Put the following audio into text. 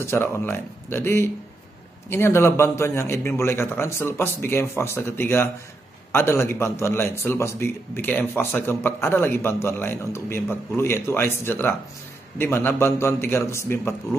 Secara online. Jadi ini adalah bantuan yang admin boleh katakan selepas BKM fase ketiga ada lagi bantuan lain. Selepas BKM fase keempat ada lagi bantuan lain untuk B40, yaitu iSejahtera, di mana bantuan 300 B40.